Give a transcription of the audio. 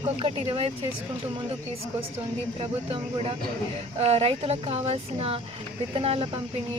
ఒక్కొక్కటి రివైవ్ చేసుకుంటూ ముందుకు తీసుకొస్తుంది. ప్రభుత్వం కూడా రైతులకు కావాల్సిన విత్తనాల పంపిణీ.